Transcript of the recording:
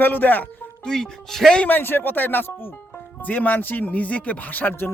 ফেলুদা, তুই সেই মানুষের কথায় নাচপু যে মানসি নিজেকে ভাষার জন্য।